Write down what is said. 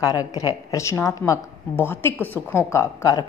कारक ग्रह, रचनात्मक भौतिक सुखों का कारक।